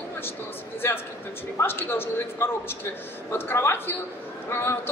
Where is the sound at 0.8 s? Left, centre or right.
Left.